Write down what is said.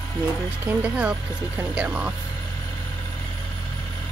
Neighbors came to help because we couldn't get them off.